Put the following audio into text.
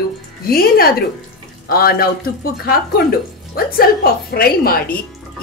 ಏನಾದರೂ ನಾವು ತುಪ್ಪಕ್ಕೆ ಹಾಕ್ಕೊಂಡು ಒಂದು ಸ್ವಲ್ಪ ಫ್ರೈ ಮಾಡಿ.